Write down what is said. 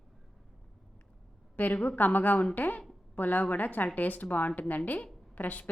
పెరుగు కమ్మగా ఉంటే పులావ్ కూడా చాలా టేస్ట్ బాగుంటుందండి. ఫ్రెష్.